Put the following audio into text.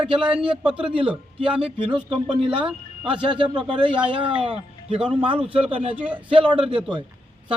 तारखेला यांनी एक पत्र दिलं की आम्ही फिनोस कंपनीला अशा अशा प्रकारे या या ठिकाणून माल उचल करण्याची सेल ऑर्डर देतो आहे.